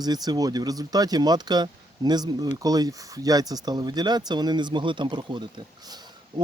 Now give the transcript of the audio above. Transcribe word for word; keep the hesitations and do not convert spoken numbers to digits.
З яйцеводів. В результаті матка, не зм- коли яйця стали виділятися, вони не змогли там проходити.